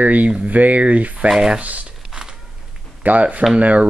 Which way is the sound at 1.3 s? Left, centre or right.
Centre.